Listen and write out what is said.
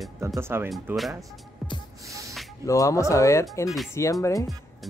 Tantas aventuras. Lo vamos a ver en diciembre. En